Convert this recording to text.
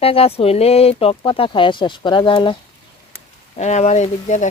একটা গাছ হইলে টক পাতা খায়া শেষ করা যায় না। আর আমার এদিক দিয়ে।